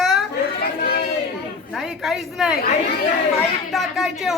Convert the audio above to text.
नाही, काहीच नाही. पाईप टाकायचे.